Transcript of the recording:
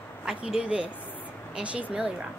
Like you do this. And she's Milly Rock.